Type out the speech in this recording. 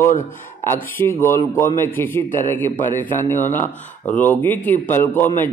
और अक्षी गोलकों में किसी तरह की परेशानी होना, रोगी की पलकों में।